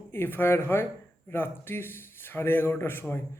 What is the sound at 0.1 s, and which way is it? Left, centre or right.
A man's voice, left.